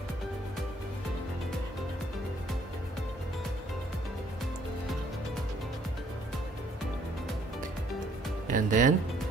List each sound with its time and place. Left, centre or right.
8.5 s speech: right